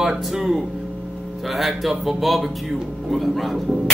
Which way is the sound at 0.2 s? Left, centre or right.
Centre.